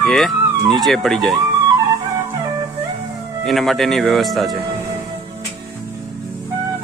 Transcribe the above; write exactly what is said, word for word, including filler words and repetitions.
એ નીચે પડી જાય, એના માટેની વ્યવસ્થા છે.